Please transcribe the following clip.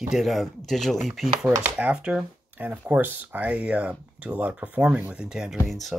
He did a digital EP for us after. And of course, I do a lot of performing with Intangerine, so